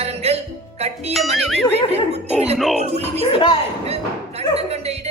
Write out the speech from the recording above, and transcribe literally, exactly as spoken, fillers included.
கட்டிய மனைவி வீட்டில் குத்து விளக்கு போல் ஒளி வீசி கண்ட கண்ட.